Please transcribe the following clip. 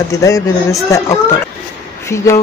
ده اننا نستاء أكتر. في جو.